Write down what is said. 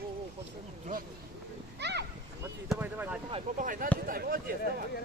Матвій, давай, давай, помогай, помогай, налітай, молодець, давай.